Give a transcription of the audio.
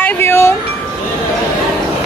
View.